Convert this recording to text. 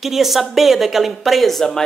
Queria saber daquela empresa, mas